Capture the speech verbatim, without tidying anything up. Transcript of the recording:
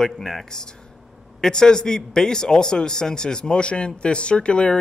Click next. It says the base also senses motion. This circular